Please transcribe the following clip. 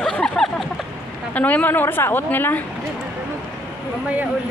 Tanungin mo anong oras out nila. Mamaya ulit.